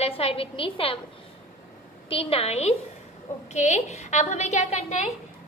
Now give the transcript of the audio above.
Let's write with me 79. Okay, अब हमें क्या करना है?